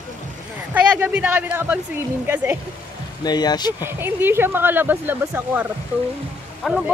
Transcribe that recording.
Kaya gabi na kami nakapag-swimming kasi Naiya siya. Hindi siya makalabas-labas sa kwarto. Ano ba?